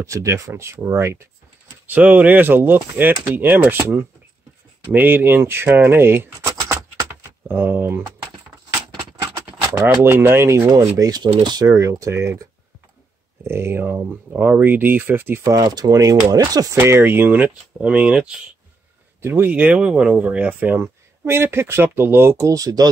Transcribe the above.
What's the difference? Right. So there's a look at the Emerson made in China. Probably 91 based on this serial tag. A RED 5521. It's a fair unit. I mean, it's... Did we? Yeah, we went over FM. I mean, it picks up the locals. It does.